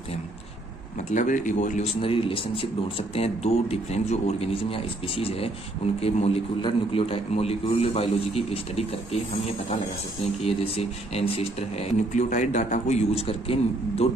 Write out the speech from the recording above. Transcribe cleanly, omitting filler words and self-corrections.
हैं। मतलब evolutionary relationship ढूंढ सकते हैं। दो डिफरेंट जो ऑर्गेनिज्म या स्पीसीज है उनके molecular nucleotide molecular biology की स्टडी करके हम ये पता लगा सकते हैं कि ये जैसे एंसेस्टर है। न्यूक्लियोटाइड डाटा को यूज करके दो।